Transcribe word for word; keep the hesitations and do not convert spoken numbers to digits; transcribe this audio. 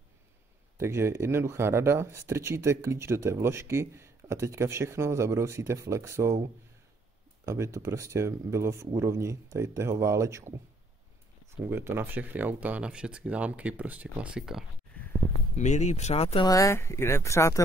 Takže jednoduchá rada, strčíte klíč do té vložky a teďka všechno zabrousíte flexou, aby to prostě bylo v úrovni tady tého válečku. Funguje to na všechny auta, na všechny zámky, prostě klasika. Milí přátelé i nepřátelé,